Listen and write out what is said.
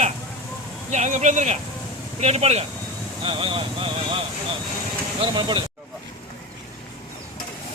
இங்க அங்க இப்படி வந்துருங்க. இப்படி எப்படி பாடுங்க. வாங்க வாங்க வாங்க வாங்க வாங்க வாங்க, போடுங்க.